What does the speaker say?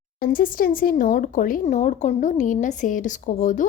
Consistency ನೋಡ್ಕೊಳ್ಳಿ, ನೋಡಿಕೊಂಡು ನೀರನ್ನ ಸೇರಿಸ್ಕೋಬೋದು.